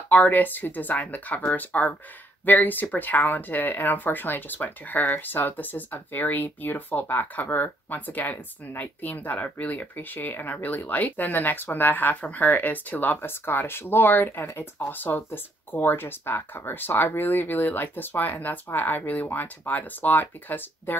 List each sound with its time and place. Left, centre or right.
0.1 s speech: left